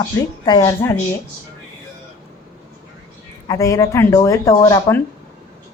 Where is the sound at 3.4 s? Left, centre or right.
Centre.